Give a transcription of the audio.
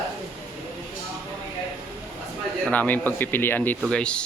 Maraming pagpipilian dito, guys.